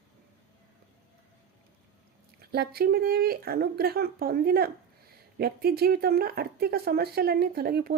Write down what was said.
లక్ష్మీదేవి అనుగ్రహం పొందిన వ్యక్తి జీవితంలో ఆర్థిక సమస్యలన్నీ తొలగిపోతాయి.